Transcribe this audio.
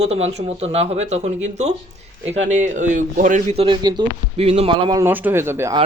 মানসম্মত না হবে, তখন কিন্তু এখানে ওই ঘরের ভিতরে কিন্তু বিভিন্ন মালামাল নষ্ট হয়ে যাবে। আর।